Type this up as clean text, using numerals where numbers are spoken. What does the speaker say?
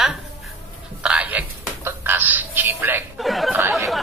Trayek bekas Ciblek, trayek.